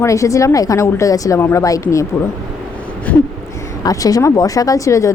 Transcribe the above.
এসেছিলাম না, এখানে উল্টে গেছিলাম আমরা বাইক নিয়ে পুরো। আর সেই সময় বর্ষাকাল ছিল।